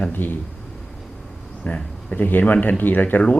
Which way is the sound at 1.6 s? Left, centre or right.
Left.